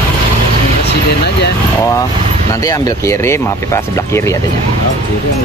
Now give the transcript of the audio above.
Presiden aja. Oh, nanti ambil kiri, maaf ya Pak, sebelah kiri adanya. Oh, kiri.